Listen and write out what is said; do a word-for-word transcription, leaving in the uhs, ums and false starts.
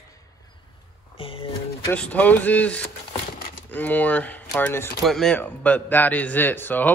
And just hoses, more harness equipment, but that is it. So.